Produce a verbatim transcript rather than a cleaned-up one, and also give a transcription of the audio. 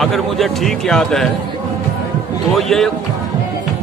अगर मुझे ठीक याद है तो ये।